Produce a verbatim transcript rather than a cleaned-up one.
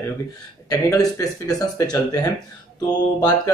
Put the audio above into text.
होगी। Technical specifications पे चलते हैं तो बात कर।